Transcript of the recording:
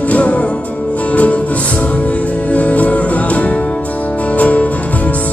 Girl with the sun in her eyes.